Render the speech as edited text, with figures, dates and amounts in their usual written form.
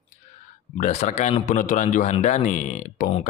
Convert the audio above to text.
Berdasarkan penuturan Djuhandhani,